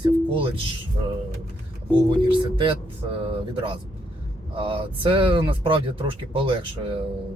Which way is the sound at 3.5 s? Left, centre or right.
Right.